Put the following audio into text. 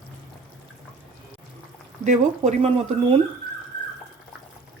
দেব পরিমাণ মতো নুন।